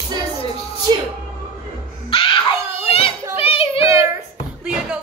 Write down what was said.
Scissors, shoot. Ah, yes, baby! First. Leah goes.